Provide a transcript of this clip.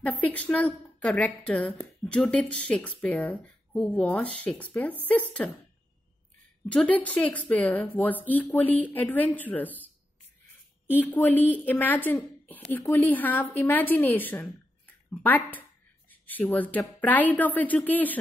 The fictional character Judith Shakespeare, who was Shakespeare's sister. Judith Shakespeare was equally adventurous, equally have imagination, but she was deprived of education.